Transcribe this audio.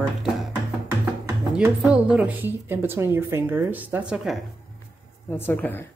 Worked up. And you'll feel a little heat in between your fingers. That's okay. That's okay.